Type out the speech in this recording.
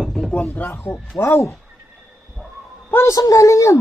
Kukwang Draco. Wow! Para saan galing yan?